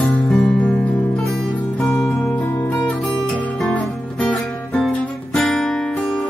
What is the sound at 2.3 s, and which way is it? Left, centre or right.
Music, left.